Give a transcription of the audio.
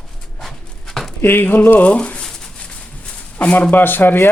এই হলো আমার বাসার।